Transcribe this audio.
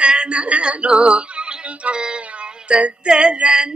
தத்தர.